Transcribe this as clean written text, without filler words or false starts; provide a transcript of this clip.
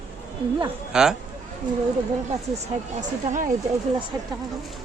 এগুলা? হ্যাঁ। ওইটা বড়টা আছে 60-80 টাকা, এটা এগুলা 60 টাকা করে।